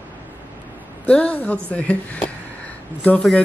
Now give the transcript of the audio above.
How to say? Don't forget.